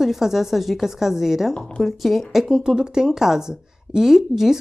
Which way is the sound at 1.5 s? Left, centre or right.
Centre.